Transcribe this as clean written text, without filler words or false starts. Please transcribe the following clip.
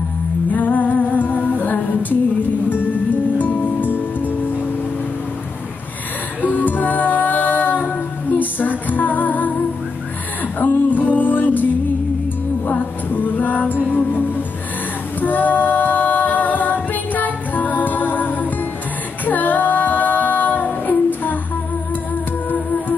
Khayalan diri menyisakan embun di waktu lalu, terbingkaikan keindahan.